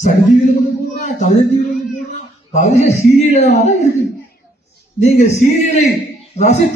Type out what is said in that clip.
Sun டிவியில வந்து போடுறான், கலைஞர் டிவியில வந்து போடுறான், வரிசை சீரியலாக தான் இருக்கு. நீங்க சீரியலை ரசித்து.